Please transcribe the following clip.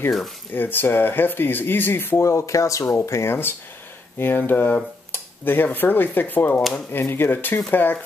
Here, it's Hefty's EasyFoil Casserole Pans, and they have a fairly thick foil on them, and you get a 2-pack